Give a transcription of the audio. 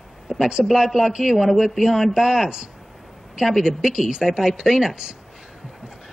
What makes a bloke like you want to work behind bars? Can't be the bickies, they pay peanuts.